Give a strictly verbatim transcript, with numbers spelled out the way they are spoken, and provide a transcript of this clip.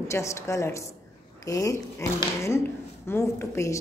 Just colors. Okay, and then move to page.